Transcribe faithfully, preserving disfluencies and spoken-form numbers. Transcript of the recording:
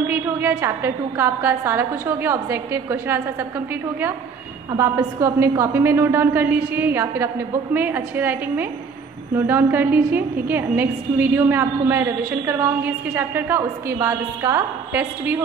Complete हो गया, chapter two का आपका सारा कुछ हो गया, objective, question answer सब कंप्लीट हो गया। अब आप इसको अपने कॉपी में नोट डाउन कर लीजिए या फिर अपने बुक में अच्छे राइटिंग में नोट डाउन कर लीजिए, ठीक है। नेक्स्ट वीडियो में आपको मैं रिविजन करवाऊंगी इसके चैप्टर का, उसके बाद इसका टेस्ट भी हो।